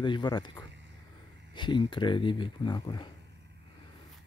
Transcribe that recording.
Deci văraticul. Incredibil până acolo.